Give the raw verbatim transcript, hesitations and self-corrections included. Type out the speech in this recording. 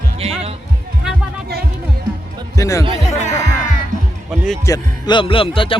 คาดว่าน่าจะได้ที่หนึ่ง ที่หนึ่ง วันที่เจ็ดเริ่มเริ่มจะจะ